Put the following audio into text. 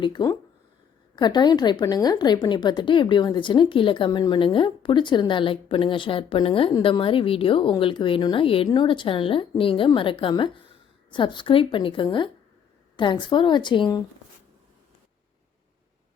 பிடிக்கும். கட்டாயம் ட்ரை பண்ணுங்கள். ட்ரை பண்ணி பார்த்துட்டு எப்படி வந்துச்சுன்னு கீழே கமெண்ட் பண்ணுங்கள். பிடிச்சிருந்தா லைக் பண்ணுங்கள், ஷேர் பண்ணுங்கள். இந்த மாதிரி வீடியோ உங்களுக்கு வேணும்னா என்னோடய சேனலை நீங்கள் மறக்காமல் சப்ஸ்கிரைப் பண்ணிக்கோங்க. Thanks for வாட்சிங்.